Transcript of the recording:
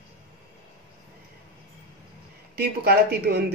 Tube கலத்திட்டு வந்து.